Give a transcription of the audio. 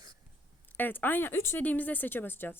Evet, aynen 3 dediğimizde seçe basacağız.